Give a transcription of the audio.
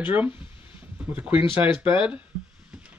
Bedroom with a queen size bed.